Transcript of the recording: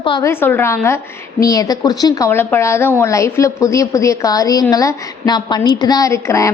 அப்பாவே சொல்கிறாங்க, நீ எதை குறிச்சும் கவலைப்படாத, உன் லைஃப்பில் புதிய புதிய காரியங்களை நான் பண்ணிட்டு தான் இருக்கிறேன்.